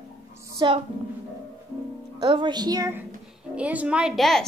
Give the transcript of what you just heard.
So over here is my desk.